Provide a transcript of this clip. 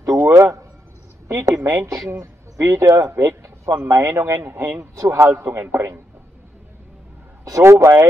Kultur, die die Menschen wieder weg von Meinungen hin zu Haltungen bringt. Soweit.